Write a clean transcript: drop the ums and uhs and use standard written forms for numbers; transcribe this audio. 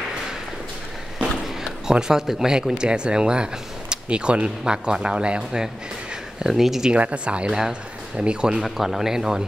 คนเฝ้าตึกไม่ให้กุญแจแสดงว่า มีคนมาก่อนเราแล้วนะ ตอนนี้จริงๆแล้วก็สายแล้วแต่มีคนมาก่อนเราแน่นอน